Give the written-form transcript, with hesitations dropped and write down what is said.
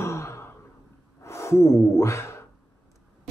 Huu.